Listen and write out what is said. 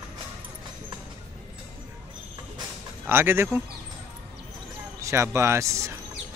आगे देखो, शाबाश।